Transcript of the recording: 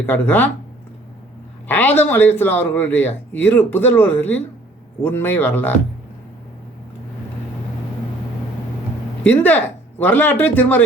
காட்டுகிறான். ஆதம் அலைஹிஸ்ஸலாம் அவர்களுடைய இரு புதல்வர்களின் உண்மை வரலாறு. இந்த வரலாற்றை திருமறை